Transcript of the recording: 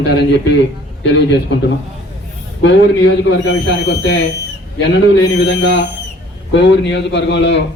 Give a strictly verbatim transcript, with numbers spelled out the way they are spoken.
ఉంటారని చెప్పి తెలియజేసుకుంటున్నాం. కోవూరు నియోజకవర్గ విషయానికి వస్తే, ఎన్నడూ లేని విధంగా కోవూరు నియోజకవర్గంలో.